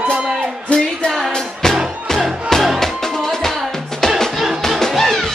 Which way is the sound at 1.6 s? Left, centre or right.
Centre.